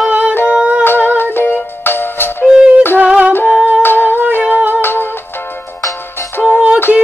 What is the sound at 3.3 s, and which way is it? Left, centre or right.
Humming, left.